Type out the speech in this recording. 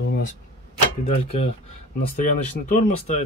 У нас педалька на стояночный тормоз стоит.